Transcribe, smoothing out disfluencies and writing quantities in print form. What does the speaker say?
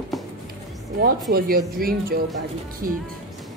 What was your dream job as a kid?